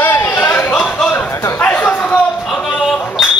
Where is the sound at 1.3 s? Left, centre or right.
Left.